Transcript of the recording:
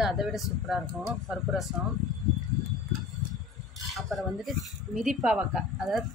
அதை விட சூப்பராக இருக்கும் பருப்பு ரசம். அப்புறம் வந்துட்டு மிதிப்பாவக்காய், அதாவது.